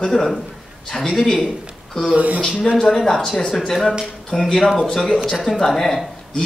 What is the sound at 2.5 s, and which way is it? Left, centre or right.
Speech, centre.